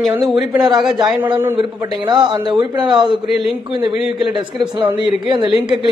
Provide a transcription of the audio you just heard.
நீங்க வந்து உறுப்பினராக ஜாயின் பண்ணணும்னு விருப்பப்பட்டீங்கன்னா அந்த உறுப்பினராகிறதுக்குரிய லிங்க்கும் இந்த வீடியோ கீழே டெஸ்கிரிப்ஷன்ல வந்து இருக்கு. அந்த லிங்கை